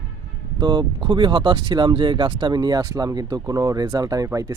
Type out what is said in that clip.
তো খুবই হতাশ ছিলাম যে গাছটা আমি নিয়ে আসলাম কিন্তু কোনো রেজাল্ট আমি পাইতেছি।